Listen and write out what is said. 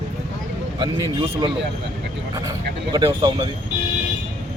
అన్ని న్యూస్లలో ఒకటే వస్తూ ఉన్నది.